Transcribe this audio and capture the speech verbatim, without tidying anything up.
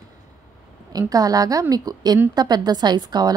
ఇంకా అలాగా మీకు ఎంత పెద్ద సైజ్ కావాలో.